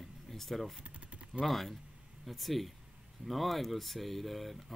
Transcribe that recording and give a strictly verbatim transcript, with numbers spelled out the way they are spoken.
instead of line. Let's see. So now I will say that.